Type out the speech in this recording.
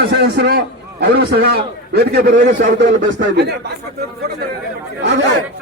ಸದಸ್ಯರು, ಅವರು ಸಹ ವೇದಿಕೆ ಬರುವಾಗ ಸ್ವಾಗತವನ್ನು ಬಯಸ್ತಾ ಇದ್ದೀನಿ. ಹಾಗೂ.